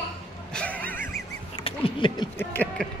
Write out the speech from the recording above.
ले ले क्या कर।